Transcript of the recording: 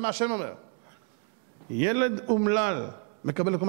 מה השם אומר. ילד אומלל מקבל.